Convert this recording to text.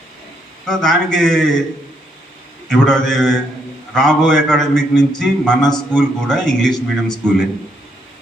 So దానికి ఇప్పుడు అది రాబోయే అకాడమిక్ నుంచి మన స్కూల్ కూడా ఇంగ్లీష్ మీడియం స్కూలే.